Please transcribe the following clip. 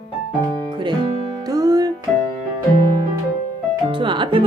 그래. 둘. 좋아. 앞에.